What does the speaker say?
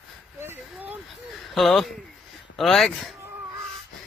Hello. Alright.